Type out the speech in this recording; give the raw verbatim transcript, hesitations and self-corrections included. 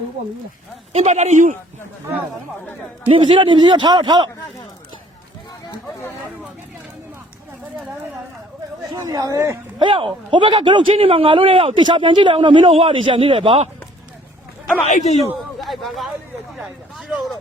အင်ဗာတာတွေယူနေပါစေတော့နေပါစေတော့ထားတော့ထားတော့ ရှင်းနေရပဲ ဟဲ့ဟိုဘက်ကဂလုတ်ချင်းနေမှာငါတို့လည်းရောက်တေချာပြန်ကြည့်လိုက်အောင်တော့မင်းတို့ဟိုဟာတွေကြံသေးတယ်ဗာအမအိတ်တယူ အဲ့ဘာကားလေးကြည့်လိုက်ရှိတော့။